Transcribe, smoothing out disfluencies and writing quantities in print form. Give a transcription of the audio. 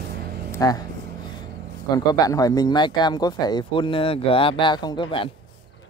Còn có bạn hỏi mình mai cam có phải phun GA3 không các bạn?